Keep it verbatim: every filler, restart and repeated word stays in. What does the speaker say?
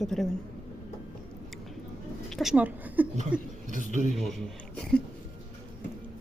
Гривень. Кошмар. Это сдурить можно.